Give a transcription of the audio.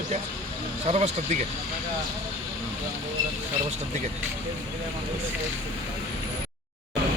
5:30টার দিকে, 5:30টার দিকে।